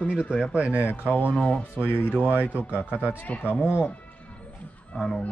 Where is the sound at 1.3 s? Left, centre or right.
Centre.